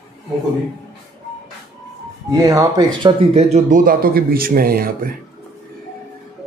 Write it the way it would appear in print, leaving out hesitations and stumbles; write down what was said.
मुंह खोलिए। ये यहाँ पे एक्स्ट्रा टीथ है जो दो दांतों के बीच में है यहाँ पे।